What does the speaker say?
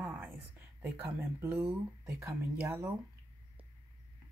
They come in blue, they come in yellow.